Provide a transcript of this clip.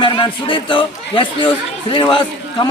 Cameraman సుధీర్తో yes news Srinivas, Khammam.